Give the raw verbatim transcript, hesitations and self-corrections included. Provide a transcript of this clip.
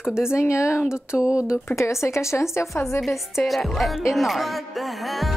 Fico desenhando tudo, porque eu sei que a chance de eu fazer besteira é enorme.